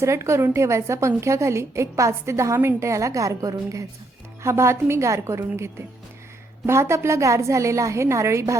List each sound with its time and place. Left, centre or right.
0.0 s a woman's voice: right
4.4 s a woman's voice: right
6.7 s a woman's voice: right